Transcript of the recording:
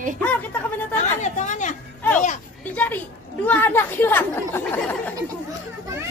Ayo kita ke binatang. Tangannya, tangannya. Ayo, dicari. Dua anak hilang.